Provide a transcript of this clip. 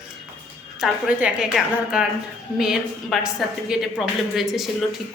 তারপরে তো একে একে আধার কার্ড, মেয়ের বার্থ সার্টিফিকেটে প্রবলেম রয়েছে, সেগুলো ঠিক।